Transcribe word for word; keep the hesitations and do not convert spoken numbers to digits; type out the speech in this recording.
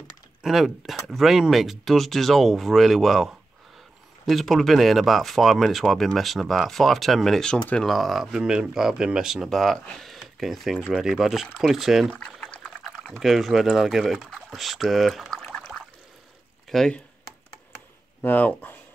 you know, Rainmix does dissolve really well. These have probably been here in about five minutes while I've been messing about. Five, ten minutes, something like that. I've been, I've been messing about, getting things ready. But I just put it in, it goes red, and I'll give it a, a stir. Okay. Now,